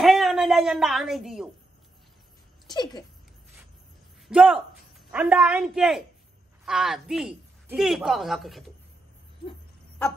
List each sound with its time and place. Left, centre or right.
0.0 s a sound: centre
2.7 s speech: centre
4.3 s speech: centre